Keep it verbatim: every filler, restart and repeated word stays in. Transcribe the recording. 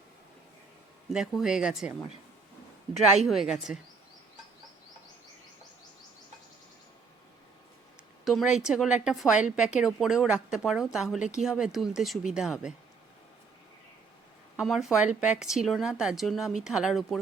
দেখো হয়ে গেছে আমার, ড্রাই হয়ে গেছে। তোমরা ইচ্ছা করলে একটা ফয়েল প্যাকের ওপরেও রাখতে পারো, তাহলে কি হবে, তুলতে সুবিধা হবে। আমার ফয়েল প্যাক ছিল না, তার জন্য আমি থালার ওপর।